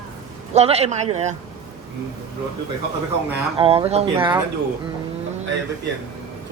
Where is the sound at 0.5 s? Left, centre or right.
Centre.